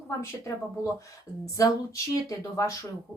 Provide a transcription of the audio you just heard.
Вам ще треба було залучити до вашого